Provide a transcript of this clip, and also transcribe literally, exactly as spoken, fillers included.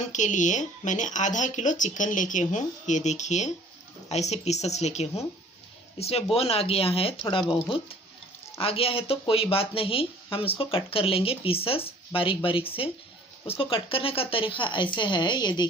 के लिए मैंने आधा किलो चिकन लेके हूँ। ये देखिए ऐसे पीसेस लेके हूँ। इसमें बोन आ गया है, थोड़ा बहुत आ गया है तो कोई बात नहीं, हम उसको कट कर लेंगे पीसेस बारीक बारीक से। उसको कट करने का तरीक़ा ऐसे है, ये देखिए।